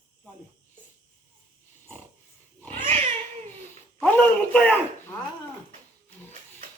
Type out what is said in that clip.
Kannur Muthaiah.